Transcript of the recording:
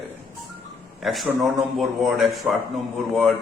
109 নম্বর word, 108 নম্বর word.